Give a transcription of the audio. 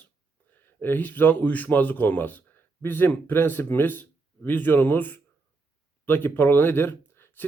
Hiçbir zaman uyuşmazlık olmaz. Bizim prensibimiz, vizyonumuzdaki parola nedir?